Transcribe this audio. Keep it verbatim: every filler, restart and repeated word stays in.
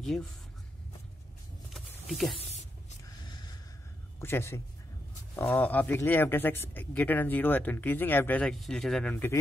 ये, ठीक है, कुछ ऐसे। आप देख लीजिए, f dash x greater than zero है तो increasing, f dash x greater than।